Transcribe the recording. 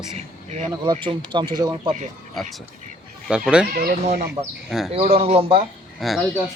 এখানে গলার চামচা অনেক পাতলা। আচ্ছা, তারপরে? এটা হলো 9 নাম্বার। হ্যাঁ। এগুলো অনেক লম্বা। হ্যাঁ। গাড়িতে।